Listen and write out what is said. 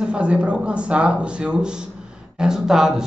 Fazer para alcançar os seus resultados.